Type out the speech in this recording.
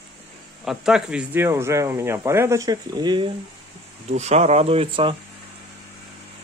А так везде уже у меня порядочек, и душа радуется.